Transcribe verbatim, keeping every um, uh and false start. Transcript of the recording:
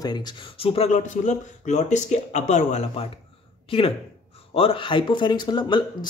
Supraglottis मतलब glottis के अपर वाला पार्ट, ठीक है ना। और हाइपोफेरिंक्स मतलब मतलब।